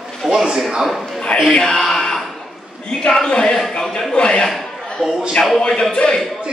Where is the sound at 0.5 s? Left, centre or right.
Centre.